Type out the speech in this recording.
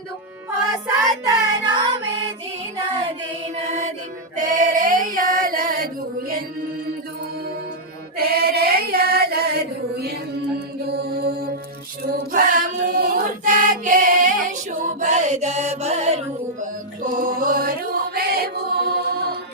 ಹೊಸತನವೇ ದಿನ ದಿನದಿ ತೆರೆಯಲದು ಎಂದು, ತೆರೆಯಲದು ಎಂದು. ಶುಭ ಮುಹೂರ್ತಕ್ಕೆ ಶುಭದ ಬರುವ ಕೋರುವೆವು.